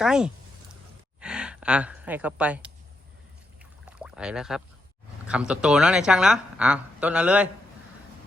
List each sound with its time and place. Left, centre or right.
0.0 s speech: centre
3.6 s rowboat: centre
5.3 s speech: centre